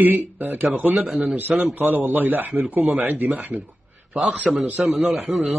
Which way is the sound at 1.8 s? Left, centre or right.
Right.